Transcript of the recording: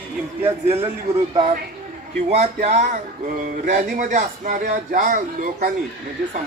इम्तियाज जलील विरोधात किंवा त्या रॅलीमध्ये असणाऱ्या ज्या लोकांनी म्हणजे.